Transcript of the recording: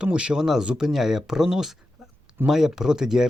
Тому що вона зупиняє пронос, має протидіарейний.